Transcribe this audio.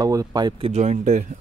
वो पाइप के जॉइंट है।